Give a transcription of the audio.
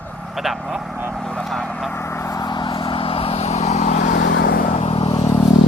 ประดับเนาะดูราคากันครับ